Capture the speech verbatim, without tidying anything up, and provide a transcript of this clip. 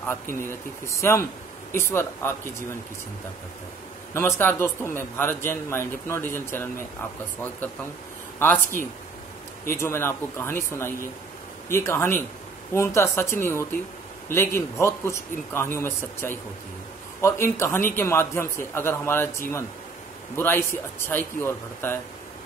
आपकी नहीं रहती, फिर स्वयं ईश्वर आपके जीवन की चिंता करता है। नमस्कार दोस्तों, मैं Bharat Jain mind hypnotism channel में आपका स्वागत करता हूं। आज की ये जो मैंने आपको कहानी सुनाई है, ये कहानी पूर्णतः सच नहीं होती, लेकिन बहुत कुछ इन कहानियों में सच्चाई होती है। और इन कहानी के माध्यम से अगर हमारा जीवन बुराई से अच्छाई की ओर बढ़ता है।